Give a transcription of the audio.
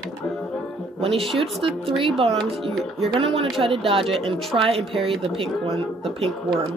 When he shoots the 3 bombs, you're going to want to try to dodge it and try and parry the pink one, the pink worm.